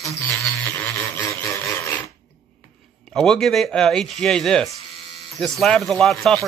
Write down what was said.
I will give HGA this. This slab is a lot tougher